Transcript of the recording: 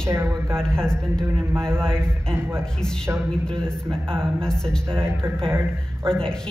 Share what God has been doing in my life and what He's showed me through this message that I prepared, or that He